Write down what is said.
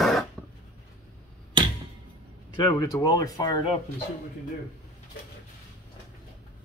Okay, we'll get the welder fired up and see what we can do.